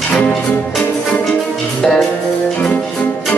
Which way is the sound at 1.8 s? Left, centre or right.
Centre.